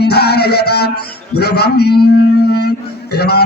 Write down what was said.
ధారయత ధ్రువం.